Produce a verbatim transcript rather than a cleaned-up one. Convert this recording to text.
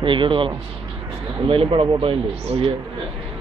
Video എടുക്കാം. എന്തായാലും പട ഫോട്ടോ ഉണ്ട്, നോക്കിയേ.